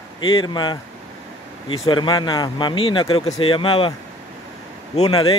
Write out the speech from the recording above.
Irma y su hermana Mamina, creo que se llamaba, una de